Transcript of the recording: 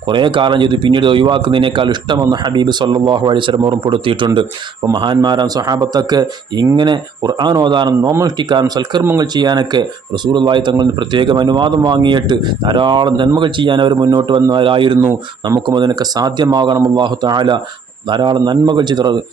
കുറേ കാലം ചെയ്ത് പിന്നീട് ഒഴിവാക്കുന്നതിനേക്കാൾ ഇഷ്ടമെന്ന് ഹബീബ് സല്ലല്ലാഹു അലൈഹി വസല്ലം ഓർമ്മപ്പെടുത്തിയിട്ടുണ്ട്. അപ്പോൾ മഹാന്മാരാം സ്വഹാബത്തൊക്കെ ഇങ്ങനെ ഖുർആൻ ഓതാനും നോമനുഷ്ഠിക്കാനും സൽക്കർമ്മങ്ങൾ ചെയ്യാനൊക്കെ റസൂലുള്ളാഹി തങ്ങളിൽ പ്രത്യേകം അനുവാദം വാങ്ങിയിട്ട് ധാരാളം നന്മകൾ ചെയ്യാൻ അവർ മുന്നോട്ട് വന്നവരായിരുന്നു. നമുക്കും അതിനൊക്കെ സാധ്യമാകണം. അല്ലാഹു തആല ധാരാളം നന്മകൾ ചെയ്ത്.